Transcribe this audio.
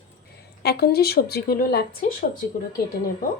এখন যে সবজিগুলো লাগছে সবজিগুলো কেটে নেব।